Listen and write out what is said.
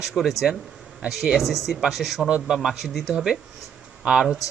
করেছেন সেই এসএসসি পাশের সনদ বা মার্কশিট দিতে হবে। আর হচ্ছে।